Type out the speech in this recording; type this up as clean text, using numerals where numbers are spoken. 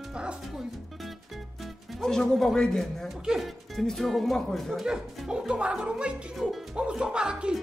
As coisas. Você jogou o bagulho aí dentro, né? O quê? Você misturou com alguma coisa, né? O quê? Vamos tomar agora um leitinho. Vamos tomar aqui.